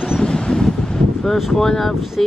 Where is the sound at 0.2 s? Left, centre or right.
Centre.